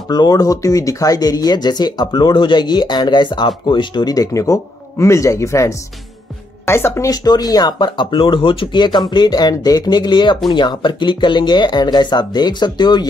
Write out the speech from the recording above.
Upload होती हुई दिखाई दे रही है। जैसे अपलोड हो जाएगी एंड गाइस आपको स्टोरी देखने को मिल जाएगी। फ्रेंड्स गाइस अपनी स्टोरी यहाँ पर अपलोड हो चुकी है कंप्लीट एंड देखने के लिए अपन यहाँ पर क्लिक कर लेंगे। एंड गाइस आप देख सकते हो।